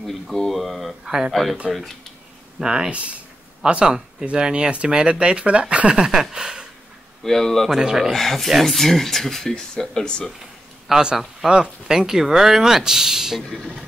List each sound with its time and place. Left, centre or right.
0.0 s speech: centre
1.0 s speech: centre
1.3 s speech: centre
2.6 s speech: centre
2.9 s speech: right
5.9 s speech: centre
7.2 s speech: centre
7.8 s speech: centre
8.1 s speech: centre
10.9 s a man's voice: centre